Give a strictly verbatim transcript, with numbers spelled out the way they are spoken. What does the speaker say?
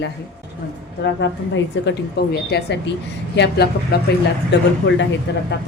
आहे. तर आता आपण बाहीचं कटिंग पाहूया. त्यासाठी हे आपला कपडा पहिलाच डबल फोल्ड आहे. तर आता आपण.